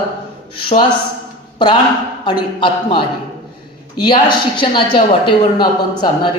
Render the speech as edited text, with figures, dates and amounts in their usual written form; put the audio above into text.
श्वास, प्राण आणि आत्मा आहे. या शिक्षणाच्या वाटेवरून आपण चालणारे.